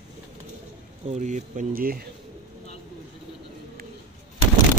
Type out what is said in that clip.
और ये पंजे।